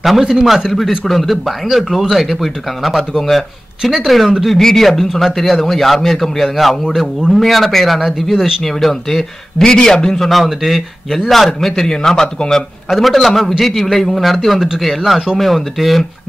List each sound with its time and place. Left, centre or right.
0.2 s speech: centre
0.7 s a man's voice: centre
2.0 s speech: centre
2.2 s a man's voice: centre
3.8 s speech: centre
4.6 s speech: centre
4.8 s a man's voice: centre
8.8 s speech: centre
9.8 s a man's voice: centre
10.3 s speech: centre
12.9 s a man's voice: centre